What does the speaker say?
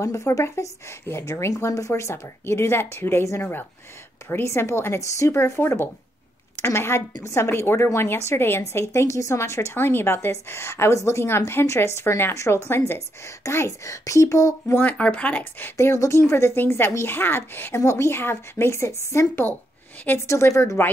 One before breakfast, you drink one before supper. You do that 2 days in a row. Pretty simple, and it's super affordable. I had somebody order one yesterday and say, thank you so much for telling me about this. I was looking on Pinterest for natural cleanses. Guys, people want our products. They are looking for the things that we have, and what we have makes it simple. It's delivered right.